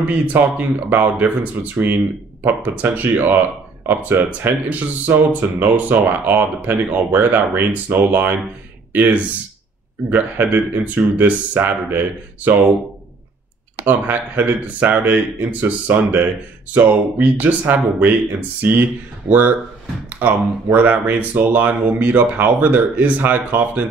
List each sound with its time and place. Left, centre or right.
0.1 s speech: right
13.7 s speech: right